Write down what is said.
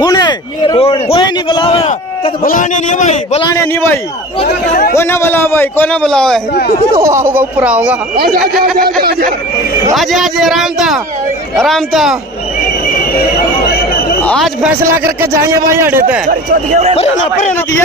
कौन है? कोई नहीं बुलावा, बुलाने नहीं भाई, बुलाने नहीं भाई, कोई ना बुलावा भाई, कोई ना बुलावा। वो आओगा, ऊपर आओगा। आज आज आराम था, आराम था। आज फैसला करके जाएंगे भाई अड़े ते। परे ना दिया।